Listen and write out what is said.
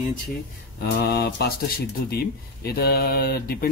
নিয়েছি 5টা সিদ্ধ ডিম। এটা ডিপেন্ড।